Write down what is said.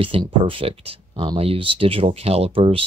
Everything perfect. I use digital calipers.